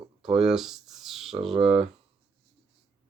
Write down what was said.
To jest szczerze.